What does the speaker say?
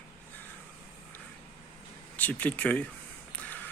Çiftlikköy.